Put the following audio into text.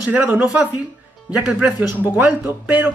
Considerado no fácil, ya que el precio es un poco alto, pero